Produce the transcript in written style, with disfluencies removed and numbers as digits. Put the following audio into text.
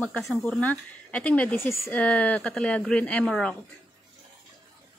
Mekah Sempurna. I think that this is Cattleya Green Emerald.